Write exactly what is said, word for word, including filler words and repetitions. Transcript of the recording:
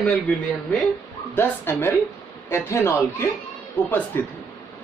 M L विलयन में दस M L ethanol के उपस्थित है।